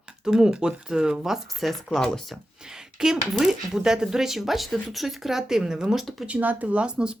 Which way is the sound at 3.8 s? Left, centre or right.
Right.